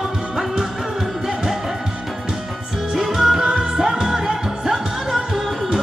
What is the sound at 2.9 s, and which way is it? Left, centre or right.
Music, centre.